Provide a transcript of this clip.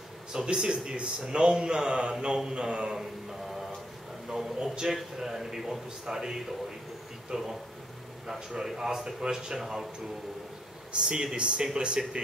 So this is this known object, and we want to study it, or people want naturally ask the question how to see this simplicity.